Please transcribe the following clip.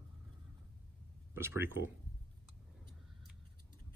But it's pretty cool.